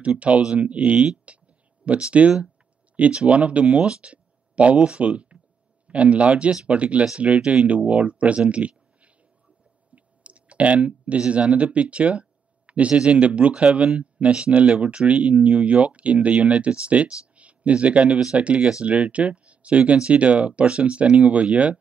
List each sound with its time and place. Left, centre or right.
0.0 s speech: right
3.8 s a sound: right
4.7 s speech: right
6.7 s speech: right
8.5 s a sound: right
9.9 s speech: right